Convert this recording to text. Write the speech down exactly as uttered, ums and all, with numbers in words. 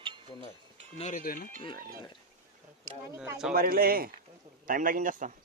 नर येतोय ना? सोमवारी लय टाइम लागेल जास्त.